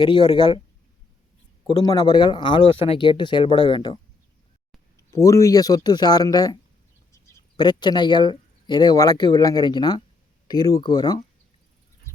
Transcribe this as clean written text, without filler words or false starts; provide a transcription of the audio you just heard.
பெரியோர்கள், குடும்ப நபர்கள் ஆலோசனை கேட்டு செயல்பட வேண்டும். பூர்வீக சொத்து சார்ந்த பிரச்சனைகள் ஏதோ வழக்கு வில்லங்க இருந்துச்சுன்னா தீர்வுக்கு வரும்.